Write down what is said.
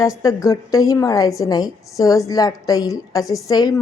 जास्त घट्टही मळायचं नाही, सहज लाटता येईल असे सैल.